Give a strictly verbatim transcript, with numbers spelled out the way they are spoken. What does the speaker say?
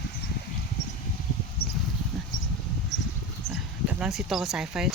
กำลังสิต่อสายไฟ